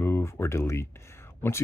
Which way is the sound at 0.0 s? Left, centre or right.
Left.